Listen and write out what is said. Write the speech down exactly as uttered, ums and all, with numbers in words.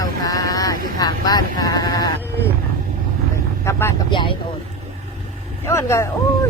ค่ะ อยู่ทางบ้านค่ะ กลับบ้านกับยายโอน ยายอ่อนก็โอ้ย.